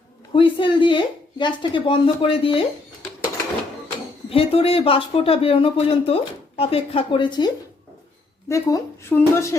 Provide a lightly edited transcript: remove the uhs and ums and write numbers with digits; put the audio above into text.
Whistle দিয়ে গ্যাসটাকে বন্ধ করে দিয়ে ভেতরে বাষ্পটা বেরোনো পর্যন্ত অপেক্ষা করেছি। দেখুন সুন্দর।